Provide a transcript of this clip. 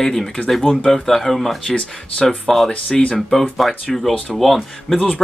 Stadium because they've won both their home matches so far this season, both by 2-1. Middlesbrough